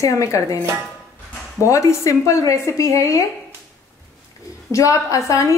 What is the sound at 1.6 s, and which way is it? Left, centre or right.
Speech, left.